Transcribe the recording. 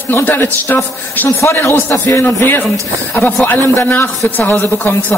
Unterrichtsstoff schon vor den Osterferien und während, aber vor allem danach für zu Hause bekommen zu